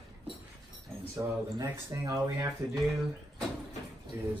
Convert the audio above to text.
And so the next thing, all we have to do is